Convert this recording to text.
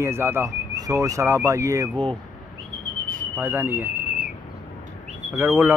है ज़्यादा शोर शराबा ये वो फ़ायदा नहीं है। अगर वो।